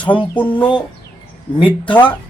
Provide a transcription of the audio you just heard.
সম্পূর্ণ মিথ্যা।